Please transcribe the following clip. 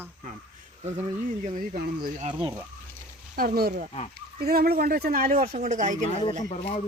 അതേസമയം ഈ ഇരിക്കുന്ന ഈ കാണുന്നത് 600 രൂപ. 600 രൂപ. ഇത് നമ്മൾ കൊണ്ടുവച്ച 4 വർഷം കൊണ്ട് കായ്ക്കുന്നത്. 4 വർഷം പരമാവധി.